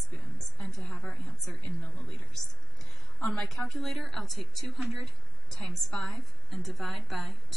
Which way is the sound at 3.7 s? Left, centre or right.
Centre.